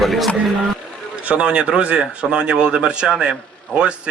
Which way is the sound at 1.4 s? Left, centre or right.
Right.